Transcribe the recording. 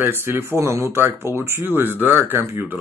Опять с телефоном, ну так получилось, да, компьютер.